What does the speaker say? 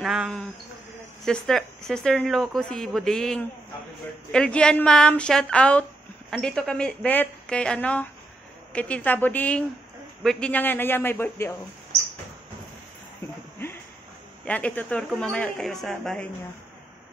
Ng sister-in-law ko si Buding. LGN ma'am, shout out. Andito kami, Beth, kay ano, kay Tita Buding. Birthday niya ngayon. Ayan, may birthday oh. Yan, itutour ko mamaya kayo sa bahay niya.